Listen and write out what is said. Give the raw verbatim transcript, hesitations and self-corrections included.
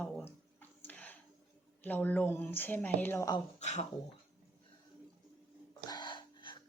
เราลงใช่ไหมเราเอาเข่า